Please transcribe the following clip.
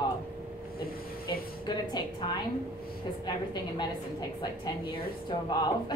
It's going to take time because everything in medicine takes like 10 years to evolve.